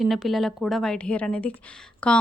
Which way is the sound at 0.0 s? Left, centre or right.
Centre.